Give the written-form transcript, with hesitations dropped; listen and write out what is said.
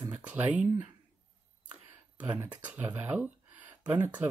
MacLean, Bernard Clavel. Bernard